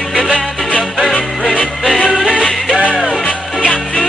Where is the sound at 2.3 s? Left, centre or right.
Left.